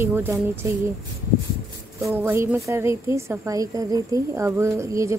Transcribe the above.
हो जानी चाहिए। तो वही मैं कर रही थी, सफाई कर रही थी। अब ये जो।